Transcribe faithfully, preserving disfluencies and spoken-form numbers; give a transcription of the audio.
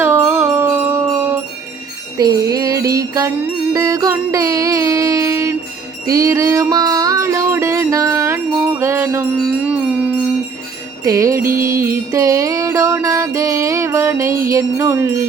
தேடி கண்டு கொண்டேன் திருமாலோடு நான் முகனும் தேடி தேடோன தேவனை என்னுள்.